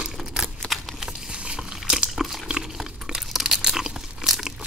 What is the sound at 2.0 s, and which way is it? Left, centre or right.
Crunch, centre.